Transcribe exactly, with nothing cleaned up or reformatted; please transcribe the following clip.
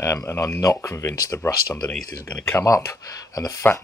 Um, and I'm not convinced the rust underneath isn't gonna come up. And the fact